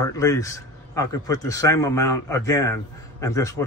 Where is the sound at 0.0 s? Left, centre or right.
Centre.